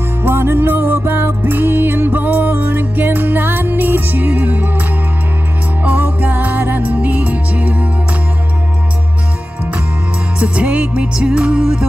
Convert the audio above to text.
Wanna know about being born again. I need you. Oh God, I need you. So take me to the